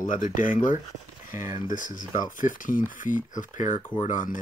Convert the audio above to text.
Leather dangler, and this is about 15 feet of paracord on